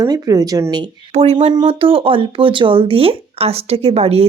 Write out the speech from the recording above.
প্রয়োজন নেই। পরিমাণ মতো অল্প জল দিয়ে আঁচটাকে বাড়িয়ে।